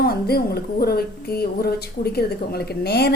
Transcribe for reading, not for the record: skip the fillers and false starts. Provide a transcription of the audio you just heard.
வந்து உங்களுக்கு ஊற வச்சு குடிக்கிறதுக்கு உங்களுக்கு நேரம்.